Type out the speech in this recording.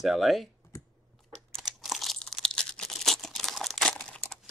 LA.